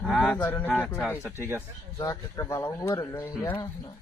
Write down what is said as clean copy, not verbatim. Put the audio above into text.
আচ্ছা আচ্ছা, ঠিক আছে। যাক, একটা ভালো উপকার হইলো।